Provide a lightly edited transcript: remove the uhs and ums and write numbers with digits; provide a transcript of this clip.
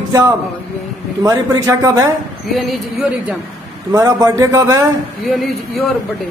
Exam. तुम्हारी परीक्षा कब है? When is your exam? तुम्हारा बर्थडे कब है? When is your birthday?